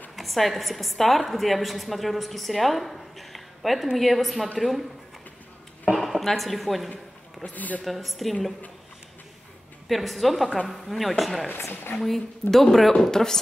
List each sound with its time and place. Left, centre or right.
0.1 s a woman's voice: centre
5.9 s speech: centre
7.5 s speech: left
7.8 s a woman's voice: centre
9.8 s a woman's voice: centre
11.5 s speech: left
12.0 s a woman's voice: centre